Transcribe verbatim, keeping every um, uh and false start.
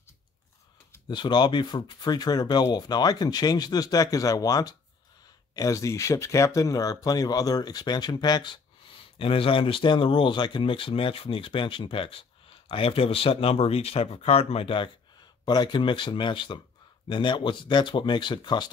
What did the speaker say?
This would all be for Free Trader Beowulf. Now I can change this deck as I want. As the ship's captain, there are plenty of other expansion packs. And as I understand the rules, I can mix and match from the expansion packs. I have to have a set number of each type of card in my deck, but I can mix and match them. And that was, that's what makes it custom.